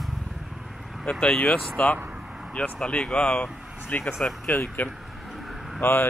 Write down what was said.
Detta är Gösta. Gösta ligger här och slickar sig på kuken.